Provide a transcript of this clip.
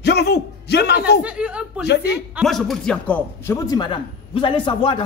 Je m'en fous. Je m'en fous. Un policier. Je dis, moi je vous dis encore, je vous dis madame, vous allez savoir dans